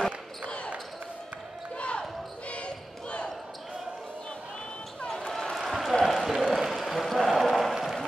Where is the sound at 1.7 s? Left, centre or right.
Left.